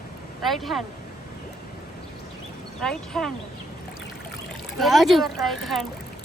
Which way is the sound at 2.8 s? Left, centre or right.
Centre.